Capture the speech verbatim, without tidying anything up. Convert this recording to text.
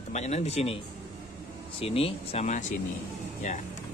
Tempatnya nanti di sini. Sini sama sini ya.